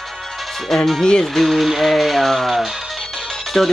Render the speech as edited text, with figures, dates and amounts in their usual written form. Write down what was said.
And he is doing a, still